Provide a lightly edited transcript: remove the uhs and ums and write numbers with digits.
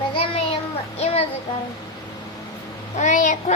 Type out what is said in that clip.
એમ જ કરું.